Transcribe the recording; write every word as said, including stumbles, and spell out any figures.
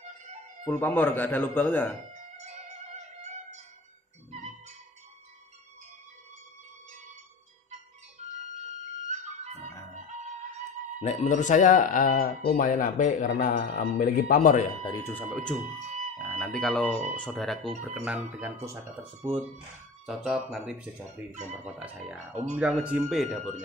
Full pamor, nggak ada lubangnya. Nah, menurut saya uh, lumayan apik karena memiliki pamor ya dari ujung sampai ujung. Nah, nanti kalau saudaraku berkenan dengan pusaka tersebut cocok, nanti bisa jadi nomor kontak saya. Om yang ngejimpe dapurnya.